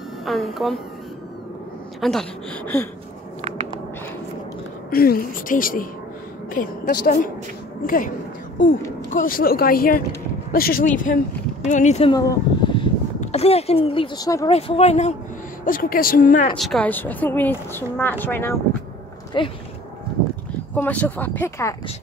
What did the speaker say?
And come on. I'm done. It's tasty. Okay, that's done. Okay. Ooh, got this little guy here. Let's just leave him. We don't need him a lot. I think I can leave the sniper rifle right now. Let's go get some mats, guys. I think we need some mats right now. Okay. Got myself a pickaxe.